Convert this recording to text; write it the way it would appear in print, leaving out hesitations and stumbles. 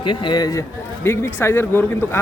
এই যে big big সাইজের গরু কিন্তু।